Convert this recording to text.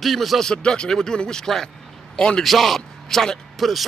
Demons of seduction. They were doing witchcraft on the job, trying to put a